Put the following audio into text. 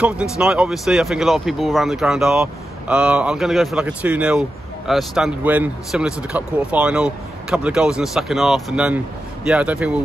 Confident tonight, obviously. I think a lot of people around the ground are. I'm going to go for like a 2-0 standard win, similar to the cup quarter-final. A couple of goals in the second half, and then, yeah, I don't think we'll